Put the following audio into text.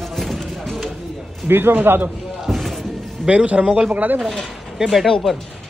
बीच में फंसा दो। बेरू थर्मोकोल पकड़ा दे फटाफट, के बैठा ऊपर।